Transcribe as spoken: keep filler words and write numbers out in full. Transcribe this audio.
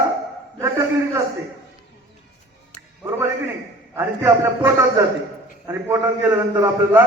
लटकलेलीच असते, बरोबर आहे की नाही? आणि ती आपल्या पोटात जाते आणि पोटात गेल्यानंतर आपल्याला.